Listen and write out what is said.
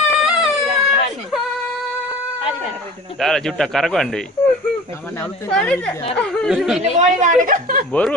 දාලා චුට්ටක් කරකවන්න වෙයි. බොරු.